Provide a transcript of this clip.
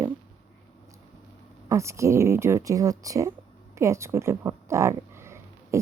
আজকের এই ভিডিওটি হচ্ছে পেঁয়াজ কলি ভর্তা। আর এই